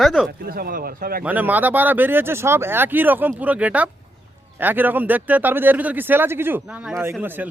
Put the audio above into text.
তাই তো? মানে মাদা পায়রা বেরিয়েছে সব একই রকম, পুরো গেট আপ একই রকম দেখতে। তার ভিতরে এর ভিতরে কি সেল আছে কিছু? না, এগুলো সেল।